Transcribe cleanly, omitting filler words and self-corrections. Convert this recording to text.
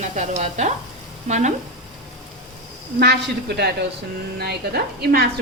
తర్వాత మనం mashed potatoes ఉన్నాయి కదా, ఈ మ్యాష్డ్.